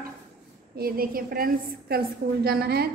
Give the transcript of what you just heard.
ये देखिए फ्रेंड्स, कल स्कूल जाना है।